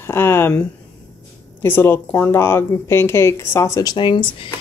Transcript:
These little corn dog pancake sausage things.